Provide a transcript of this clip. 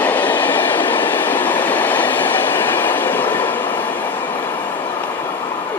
(no speech)